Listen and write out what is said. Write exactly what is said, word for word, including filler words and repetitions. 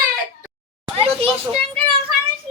ওই ফিশ ট্যাঙ্কের ওখানে।